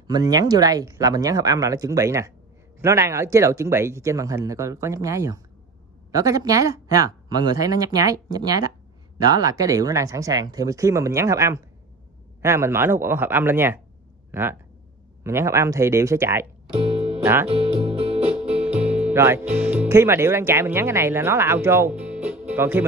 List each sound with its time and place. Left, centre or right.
0.0 s speech: centre
16.7 s music: right
17.2 s speech: centre
17.5 s music: right
18.6 s speech: centre